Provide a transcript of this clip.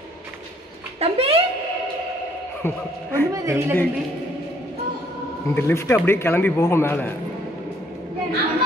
தம்பி ஒண்ணுமே தெரியல தம்பி. இந்த லிஃப்ட் அப்படியே கிளம்பி போகும் மேலே.